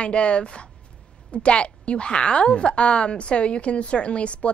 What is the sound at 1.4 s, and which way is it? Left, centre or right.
A woman's voice, left.